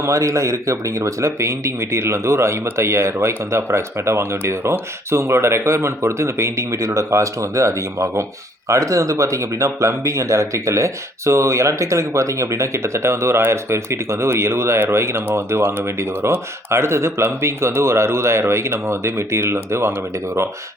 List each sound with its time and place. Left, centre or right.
0.0 s speech: right